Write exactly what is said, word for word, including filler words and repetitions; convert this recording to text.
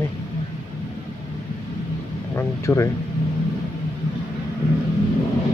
Hancur ya.